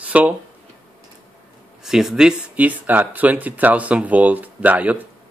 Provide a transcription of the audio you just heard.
So, since this is a 20,000 volt diode,